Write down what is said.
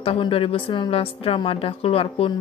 Tahun 2019 drama dah keluar pun.